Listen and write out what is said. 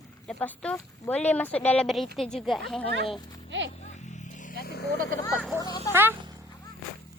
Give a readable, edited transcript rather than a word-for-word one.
Lepas tu boleh masuk dalam berita juga. Hehehe. Eh, nanti bola terlepas. Bola. Ha?